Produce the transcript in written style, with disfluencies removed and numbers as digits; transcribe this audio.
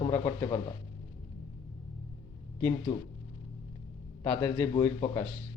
তোমরা করতে পারবা, কিন্তু তাদের যে বহির্প্রকাশ।